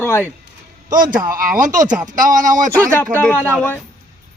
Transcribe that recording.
આઈ. તો આવા તો ઝાપટાવાના હોય. શું તાણે ખબર પડે. ઝાપટાવાના હોય?